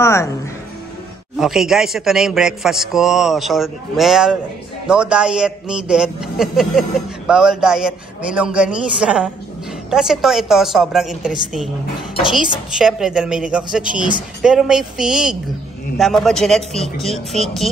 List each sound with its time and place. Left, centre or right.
0.0 s speech: centre
1.4 s a man's voice: centre